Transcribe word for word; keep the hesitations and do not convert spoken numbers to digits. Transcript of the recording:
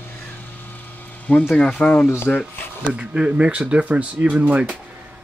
One thing I found is that the, it makes a difference even like.